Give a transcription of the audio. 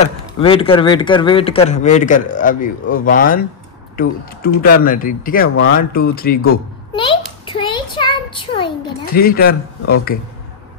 Wait कर wait कर wait कर वेट कर, अभी 1 2 2 टर्न है, ठीक है। 1 2 3 गो। नहीं, 3 टर्न छोड़ेंगे ना। 3 turn, okay.